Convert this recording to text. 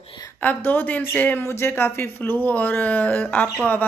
अब 2 दिन से मुझे काफ़ी फ्लू और आपको आवाज़।